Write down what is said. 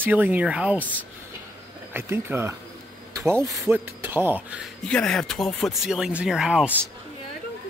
Ceiling in your house. I think 12 foot tall. You got to have 12-foot ceilings in your house. Yeah, I don't